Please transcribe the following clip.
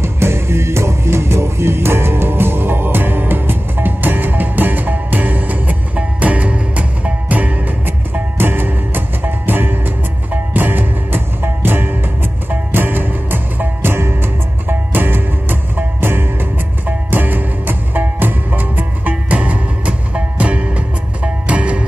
Hey, yo, yo, yo.